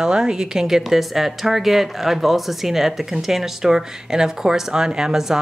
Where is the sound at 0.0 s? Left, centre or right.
Centre.